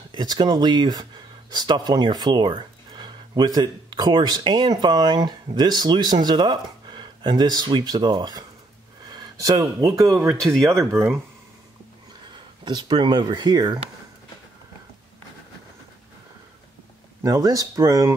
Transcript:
It's going to leave stuff on your floor. With it coarse and fine, this loosens it up and this sweeps it off. So we'll go over to the other broom. This broom over here. Now this broom